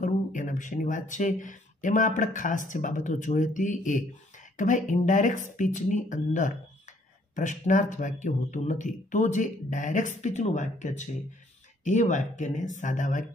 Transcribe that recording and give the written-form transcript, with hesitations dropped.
કરવું એના વિશેની વાત છે. એમાં આપણે ખાસ જે બાબતો જોઈ હતી એ કે ભાઈ, ઇનડાયરેક્ટ સ્પીચની અંદર પ્રશ્નાર્થ વાક્ય હોતું નથી. તો જે ડાયરેક્ટ સ્પીચનું વાક્ય છે એ વાક્યને સાદા વાક્ય.